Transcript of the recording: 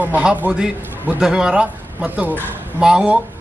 ಮಹಾಬೋಧಿ ಬುದ್ಧ ವಿಹಾರ ಮತ್ತು ಮಾವೋ.